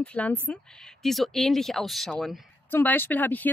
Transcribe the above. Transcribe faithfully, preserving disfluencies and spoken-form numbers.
Pflanzen, die so ähnlich ausschauen. Zum Beispiel habe ich hier